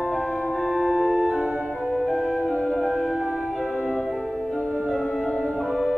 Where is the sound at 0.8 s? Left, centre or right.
Right.